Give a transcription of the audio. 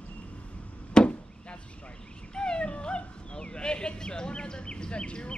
That's a strike. Oh, it hit the corner of the. Is that two?